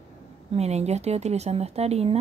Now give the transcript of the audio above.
Miren, yo estoy utilizando esta harina.